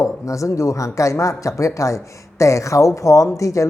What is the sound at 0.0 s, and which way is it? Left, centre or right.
Speech, left.